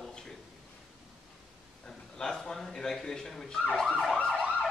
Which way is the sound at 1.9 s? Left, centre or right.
Centre.